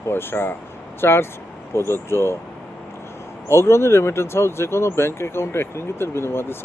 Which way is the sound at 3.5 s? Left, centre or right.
Left.